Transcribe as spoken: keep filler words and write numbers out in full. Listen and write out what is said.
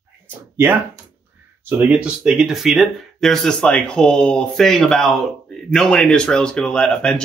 Yeah. So they get they get defeated. There's this like whole thing about no one in Israel is going to let a Benjamin.